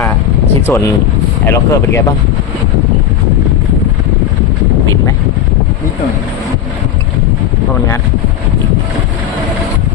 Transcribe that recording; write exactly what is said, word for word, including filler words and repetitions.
ชิ้นส่วน air rocker เป็นไงบ้าง บิดไหม นิดหน่อย เพราะมันงัด